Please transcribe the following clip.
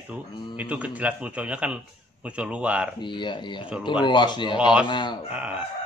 Itu jelas musuhnya kan musuh luar. Iya. Itu Musuh luar los ya los. Karena Ah.